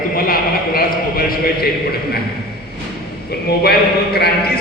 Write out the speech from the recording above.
तुम्हाला आम्हाला कुणालाच मोबाईलशिवाय चैन पडत नाही, पण मोबाईलमुळे क्रांती.